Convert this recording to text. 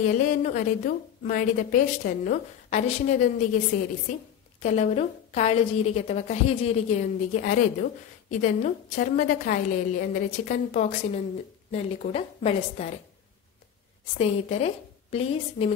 ಎಲೆಯನ್ನು ಅರೆದು ಮಾಡಿದ ಪೇಸ್ಟನ್ನು ಅರಿಶಿನದೊಂದಿಗೆ ಸೇರಿಸಿ, ಕೆಲವರು ಕಾಳು ಜೀರಿಗೆ ಅಥವಾ ಕಹಿ ಜೀರಿಗೆಯೊಂದಿಗೆ ಅರೆದು ಇದನ್ನು ಚರ್ಮದ ಕಾಯಿಲೆಯಲ್ಲಿ ಅಂದರೆ ಚಿಕನ್ ಪಾಕ್ಸಿನಲ್ಲಿ ಕೂಡ ಬಳಸ್ತಾರೆ. ಸ್ನೇಹಿತರೆ, ಪ್ಲೀಸ್ ನಿಮಗೆ.